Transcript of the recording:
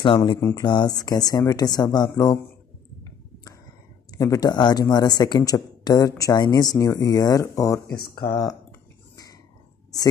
अस्सलाम वालेकुम क्लास, कैसे हैं बेटे सब आप लोग? बेटा आज हमारा second chapter Chinese New Year और इसका।